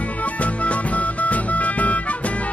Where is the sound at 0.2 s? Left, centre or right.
Left.